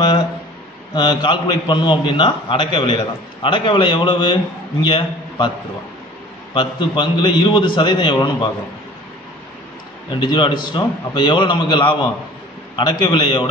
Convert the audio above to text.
Calculate பண்ணுவோம் அப்படின்னா அடக்க விலையில தான். அடக்க விலை எவ்வளவு? இங்கே 10 ரூபா. 10 பங்குல 20% எவ்வளோன்னு பார்க்குறோம். 2 ஜீரோ அடிச்சிட்டோம். அப்போ எவ்வளோ நமக்கு லாபம்? அடக்க விலையோட.